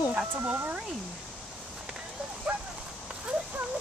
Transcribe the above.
That's a wolverine.